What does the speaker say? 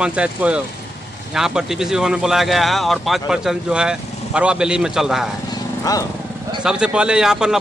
पंचायत को यहाँ पर टीपीसी भवन में बुलाया गया है और 5% जो है परवा बेली में चल रहा है। हाँ। सबसे पहले यहाँ पर न।